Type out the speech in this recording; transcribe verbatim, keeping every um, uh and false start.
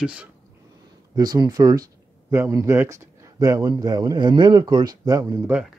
This one first, that one next, that one, that one, and then, of course, that one in the back.